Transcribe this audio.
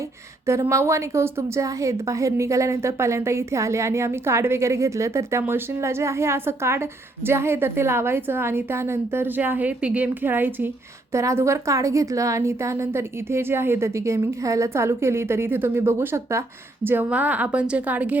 तर माऊ आणि कौस्तुभ जे आहेत बाहेर निघाल्यानंतर पहिल्यांदा इथे आले आणि आम्ही कार्ड वगैरे घेतलं. तर त्या मशीनला जे आहे असं कार्ड जे आहे तर ते लावायचं आणि त्यानंतर जे आहे ती गेम खेळायची. तर अगोदर कार्ड घेतलं आणि त्यानंतर इथे जे आहे तर ती गेमिंग खेळायला चालू केली. तर इथे तुम्ही बघू शकता, जेव्हा आपण जे कार्ड घे.